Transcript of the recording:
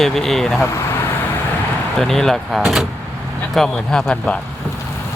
KVA นะครับ ตัวนี้ราคา 95,000 บาท